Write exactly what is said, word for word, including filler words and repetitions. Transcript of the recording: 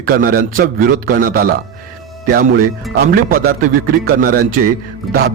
करणाऱ्यांचा विरोध करण्यात आला. त्यामुळे अंमली पदार्थ विक्री करणाऱ्यांचे धाबे.